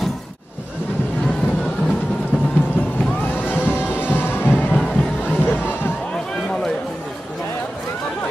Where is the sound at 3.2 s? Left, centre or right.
Left.